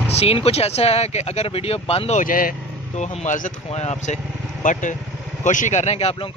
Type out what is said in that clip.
Scene कुछ ऐसा है कि अगर वीडियो बंद हो जाए तो हम माज़रत ख्वाह हैं आपसे, बट कोशिश कर रहे हैं कि आप लोगों।